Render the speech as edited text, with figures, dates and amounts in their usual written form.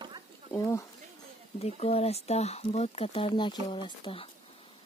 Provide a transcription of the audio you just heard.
वो देखो रास्ता बहुत खतरनाक है वो रास्ता।